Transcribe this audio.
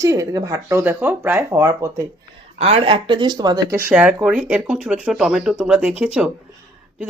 এদিকে ভাতটাও দেখো প্রায় হওয়ার পথে। আর একটা জিনিস তোমাদেরকে শেয়ার করি, এরকম ছোটো ছোটো টমেটো তোমরা দেখেছো? যদি